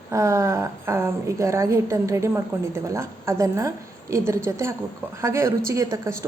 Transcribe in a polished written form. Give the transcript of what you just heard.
ಈಗ ರಾಗಿ ಹಿಟ್ಟನ್ನು ರೆಡಿ ಮಾಡ್ಕೊಂಡಿದ್ದೇವಲ್ಲ, ಅದನ್ನು ಇದ್ರ ಜೊತೆ ಹಾಕಬೇಕು. ಹಾಗೆ ರುಚಿಗೆ ತಕ್ಕಷ್ಟು.